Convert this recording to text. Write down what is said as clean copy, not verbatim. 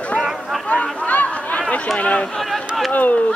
Weg jij nou? Wow.